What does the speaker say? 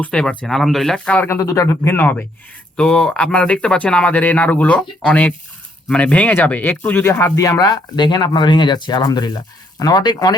বুঝতেই পারছেন আলহামদুলিল্লাহ, কালার কিন্তু দুটো ভিন্ন হবে। তো আপনারা দেখতে পাচ্ছেন আমাদের এই নাড়ুগুলো অনেক মানে ভেঙে যাবে, একটু যদি হাত দিয়ে আমরা দেখেন আপনারা ভেঙে যাচ্ছে আলহামদুলিল্লাহ। মানে অনেক অনেক।